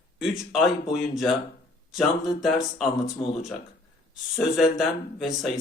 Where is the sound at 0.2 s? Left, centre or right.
Centre.